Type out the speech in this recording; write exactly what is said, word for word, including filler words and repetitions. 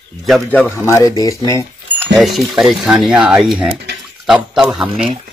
जब जब हमारे देश में ऐसी परेशानियां आई हैं तब तब हमने।